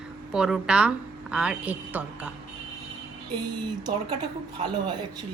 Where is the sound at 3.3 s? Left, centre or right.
Centre.